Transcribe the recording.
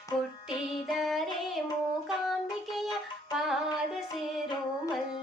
ಹುಟ್ಟಿದರೆ ಮೂಕಾಂಬಿಕೆಯ ಪಾದ ಸೇರೋ.